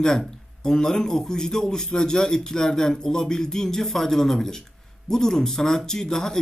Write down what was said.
Onların okuyucuda oluşturacağı etkilerden olabildiğince faydalanabilir. Bu durum sanatçıyı daha